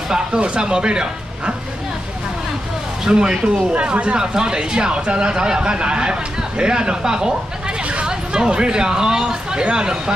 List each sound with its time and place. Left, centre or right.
0.1 s speech: right
3.1 s speech: centre
3.7 s speech: right
7.8 s a sound: right
8.1 s speech: centre